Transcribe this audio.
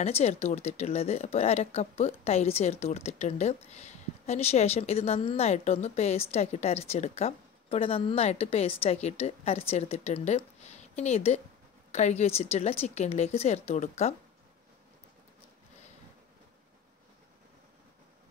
ചേർത്ത് കൊടുത്തിട്ടുള്ളത്. അപ്പോൾ അര കപ്പ് തൈര് ചേർത്ത് കൊടുത്തിട്ടുണ്ട്. അതിനുശേഷം ഇത് നന്നായിട്ടൊന്ന് പേസ്റ്റാക്കിയിട്ട് അരച്ചെടുക്കാം. ഇപ്പോൾ ഇവിടെ നന്നായിട്ട് പേസ്റ്റാക്കിയിട്ട് അരച്ചെടുത്തിട്ടുണ്ട്. ഇനി ഇത് കഴുകി വെച്ചിട്ടുള്ള ചിക്കനിലേക്ക് ചേർത്ത് കൊടുക്കാം.